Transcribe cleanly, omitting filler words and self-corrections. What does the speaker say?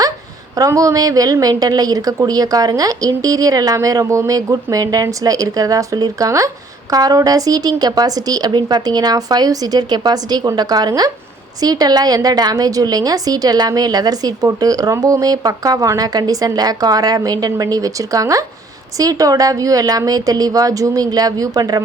ரொம்பவுமே வெல் மெயின்டைனில் இருக்கக்கூடிய காருங்க. இன்டீரியர் எல்லாமே ரொம்பவுமே குட் மெயின்டெனன்ஸில் இருக்கிறதா சொல்லியிருக்காங்க. காரோட சீட்டிங் கெப்பாசிட்டி அப்படின்னு பார்த்தீங்கன்னா 5 சீட்டர் கெப்பாசிட்டி கொண்ட காருங்க. சீட்டெல்லாம் எந்த டேமேஜும் இல்லைங்க. சீட் எல்லாமே லெதர் சீட் போட்டு ரொம்பவுமே பக்காவான கண்டிஷனில் காரை மெயின்டைன் பண்ணி வச்சுருக்காங்க. சீட்டோட வியூ எல்லாமே தெளிவாக ஜூமிங்கில் வியூ பண்ணுற.